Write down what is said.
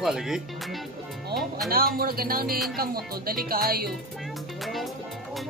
Lagi. Oh, ana mo ra ganaw ni ang kamot oh, dali kaayo.